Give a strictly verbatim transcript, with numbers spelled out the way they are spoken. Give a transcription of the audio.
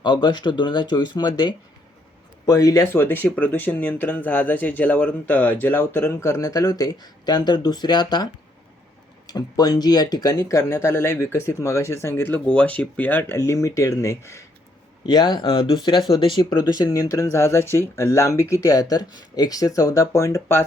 August दोन हजार चोवीसमध्ये पहिल्या स्वदेशी प्रदूषण नियंत्रण जहाजाचे जलावरण जलावतरण करण्यात आले होते. त्यानंतर दुसऱ्या आता पणजी या ठिकाणी करण्यात आलेलं आहे. विकसित मगाशी सांगितलं गोवा शिपयार्ड लिमिटेडने. या दुसऱ्या स्वदेशी प्रदूषण नियंत्रण जहाजाची लांबी किती आहे? तर एकशे चौदा पॉईंट पाच.